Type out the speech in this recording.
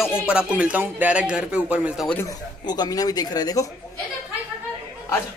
ऊपर आपको मिलता हूँ, डायरेक्ट घर पे ऊपर मिलता हूँ। वो देखो वो कमीना भी देख रहा है, देखो आज।